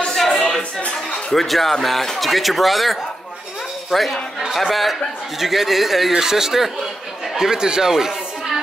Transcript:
Good job, Matt. Did you get your brother? Right? How about, did you get your sister? Give it to Zoe.